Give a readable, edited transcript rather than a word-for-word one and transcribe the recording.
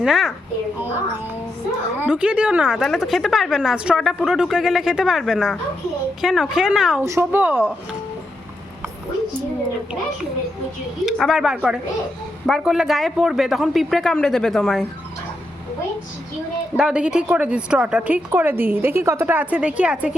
না, ঢুকিয়ে দিও না, তাহলে তো খেতে পারবে না। স্ট্রটা পুরো ঢুকে গেলে খেতে পারবে না। খেয়ে নাও, খেয়ে নাও, শোবো। আবার বার করে, বার করলে গায়ে পড়বে, তখন পিঁপড়ে কামড়ে দেবে তোমায়। দাও দেখি, ঠিক করে দিই স্ট্রটা, ঠিক করে দিই, দেখি কতটা আছে, দেখি আছে কি।